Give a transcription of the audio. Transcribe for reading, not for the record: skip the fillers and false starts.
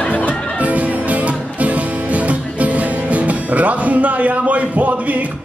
Родная, мой подвиг.